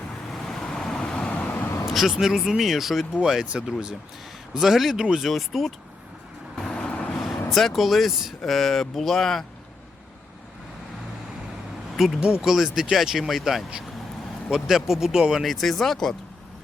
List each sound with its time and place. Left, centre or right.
0.3 s vehicle: centre
1.1 s vehicle: centre
1.9 s speech: centre
4.5 s speech: centre
6.6 s vehicle: centre
7.5 s speech: centre
11.9 s speech: centre